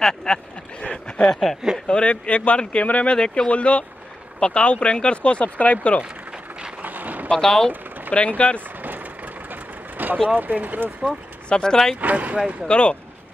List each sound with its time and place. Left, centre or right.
0.0 s speech: centre
1.3 s speech: centre
1.9 s speech: left
6.8 s a sound: right
7.3 s speech: centre
8.1 s speech: left
9.5 s vehicle: right
10.3 s speech: right
11.4 s speech: centre
12.0 s speech: right
12.6 s speech: left